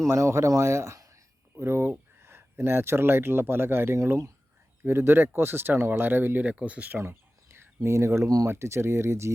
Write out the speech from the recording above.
മനോഹരമായ ഒരു നാച്ചുറലായിട്ടുള്ള പല കാര്യങ്ങളും ഇതൊരു എക്കോസിസ്റ്റമാണ്, വളരെ വലിയൊരു എക്കോസിസ്റ്റമാണ്. മീനുകളും മറ്റ് ചെറിയ ചെറിയ.